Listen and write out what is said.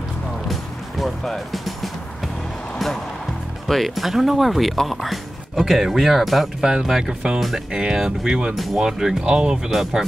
4, 5, 9. Wait, I don't know where we are. Okay, we are about to buy the microphone, and we went wandering all over the apartment.